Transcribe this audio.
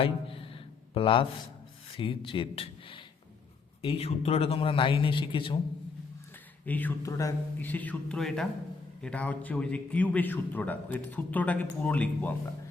Plus CZ। এই সূত্রটা তোমরা নাইনে শিখেছো। এই সূত্রটা কিসের সূত্র? এটা হচ্ছে ওই যে কিউবের সূত্রটা। এর সূত্রটাকে পুরো লিখবো আমরা।